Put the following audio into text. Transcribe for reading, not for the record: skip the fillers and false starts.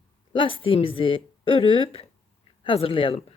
Lastiğimizi örüp hazırlayalım.